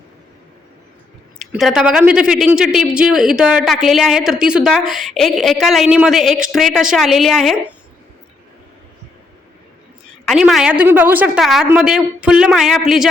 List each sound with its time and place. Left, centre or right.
1.4 s speech: centre
10.2 s speech: centre